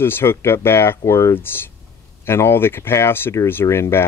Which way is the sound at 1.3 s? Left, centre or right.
Left.